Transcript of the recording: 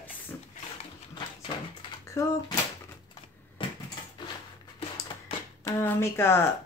So cool. Make a